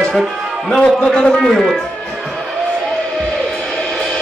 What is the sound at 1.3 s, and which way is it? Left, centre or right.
Speech, centre.